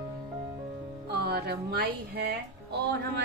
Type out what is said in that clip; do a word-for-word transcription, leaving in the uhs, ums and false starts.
और माई है और हमारे।